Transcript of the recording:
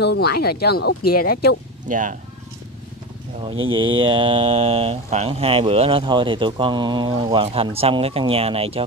Nuôi ngoài rồi cho út về đó chú. Dạ. Rồi như vậy khoảng 2 bữa nữa thôi thì tụi con hoàn thành xong cái căn nhà này cho.